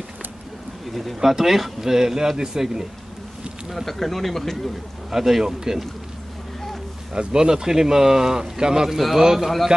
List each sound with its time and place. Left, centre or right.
0.9 s speech: centre
3.6 s speech: centre
5.1 s speech: centre
7.2 s a man's voice: centre